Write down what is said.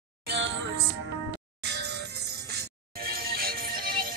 Goes.